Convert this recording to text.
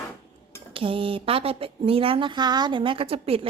โอเค ป้ายไปนี้แล้วนะคะ เดี๋ยวแม่ก็จะปิดเลย